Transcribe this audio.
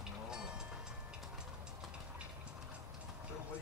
Oh well. So what